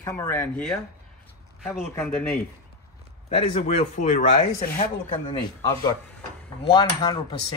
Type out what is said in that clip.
Come around here, have a look underneath. That is a wheel fully raised, and have a look underneath. I've got 100%